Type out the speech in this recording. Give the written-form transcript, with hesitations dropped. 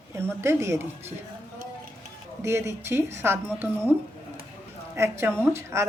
এর মধ্যে দিয়ে দিচ্ছি। দিয়ে দিচ্ছি স্বাদ মতো নুন, 1 চামচ আদা।